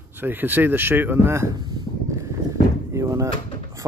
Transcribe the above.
So you can see the chute on there. You want to